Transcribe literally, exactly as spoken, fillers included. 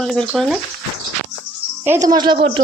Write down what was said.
বের করে নে। এই তো মশলা কৌটো।